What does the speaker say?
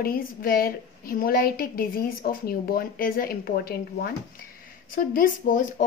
Where hemolytic disease of newborn is an important one. So this was